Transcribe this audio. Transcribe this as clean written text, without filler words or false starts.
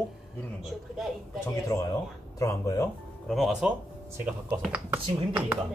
누르는 거예요. 전기 들어가요. 들어간 거예요. 그러면 와서 제가 바꿔서 이 친구 힘드니까.